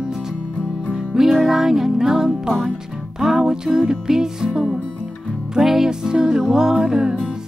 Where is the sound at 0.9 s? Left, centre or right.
Centre.